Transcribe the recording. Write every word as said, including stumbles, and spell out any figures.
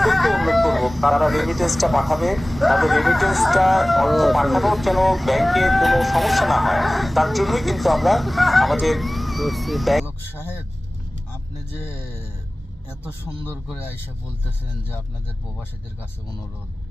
অনুরোধ করবো, তারা রেমিটেন্সটা পাঠাবে, তাদের রেমিটেন্সটা অর্থ পাঠানোর যেন ব্যাংকে কোনো সমস্যা না হয়, তার জন্যই কিন্তু আমরা আমাদের পলক সাহেব, আপনি যে এত সুন্দর করে আইসা বলতেছেন যে আপনাদের প্রবাসীদের কাছে অনুরোধ।